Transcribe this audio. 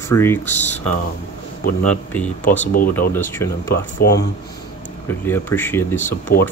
Freax would not be possible without this tuning platform. Really appreciate the support